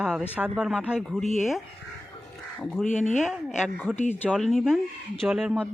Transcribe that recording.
হবে। 7বার মাথায় ঘুরিয়ে ঘুরিয়ে নিয়ে এক ঘটি জল নেবেন, জলের মধ্যে।